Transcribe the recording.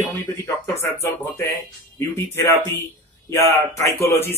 Homeopathy doctors absorb होते हैं, beauty therapy या ट्राइकोलॉजी।